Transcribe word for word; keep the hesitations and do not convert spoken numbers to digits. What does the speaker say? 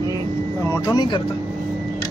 મોટો નહીં કરતા.